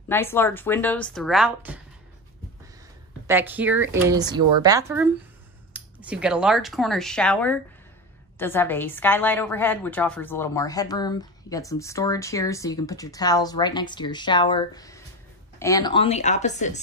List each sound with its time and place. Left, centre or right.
0.1 s speech: centre
3.3 s a woman's voice: centre